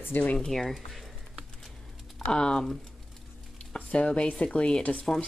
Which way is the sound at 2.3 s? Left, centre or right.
Centre.